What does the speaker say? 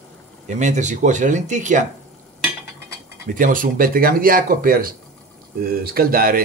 E mentre si cuoce la lenticchia, mettiamo su un bel tegame di acqua per scaldare.